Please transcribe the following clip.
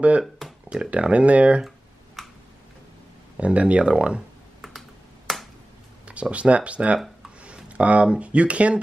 Bit, get it down in there, and then the other one. So snap, snap. You can